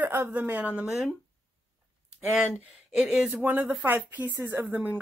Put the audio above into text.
Of the Man on the Moon, and it is one of the 5 pieces of the moon.